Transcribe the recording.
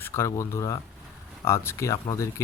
নমস্কার বন্ধুরা, আজকে আপনাদেরকে।